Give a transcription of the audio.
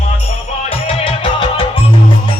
Madhav.